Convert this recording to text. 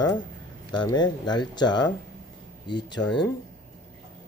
그 다음에 날짜 2000.